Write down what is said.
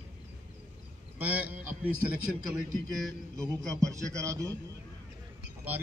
मैं अपनी selection committee के लोगों का परिचय करा दूं। हमारे।